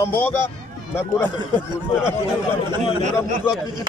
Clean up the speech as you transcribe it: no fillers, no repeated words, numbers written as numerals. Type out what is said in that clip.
Mboga na kuna mtu wa pikipiki.